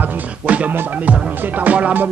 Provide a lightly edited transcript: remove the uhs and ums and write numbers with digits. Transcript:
Dit. Ouais, demande à mes amis, c'est à la.